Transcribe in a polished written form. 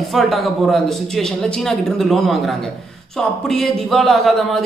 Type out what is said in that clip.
Default ஆக போகிற அந்த சுச்சுவேஷனில் சீனா கிட்ட இருந்து லோன் வாங்குறாங்க. ஸோ அப்படியே திவால் ஆகாத மாதிரி.